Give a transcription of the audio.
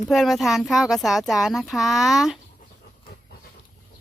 เพื่อนมาทานข้าวกับสาวจ๋านะคะ